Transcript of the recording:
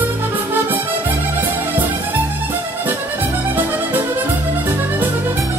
(no speech)